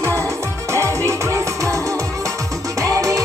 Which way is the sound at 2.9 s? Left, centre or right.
Right.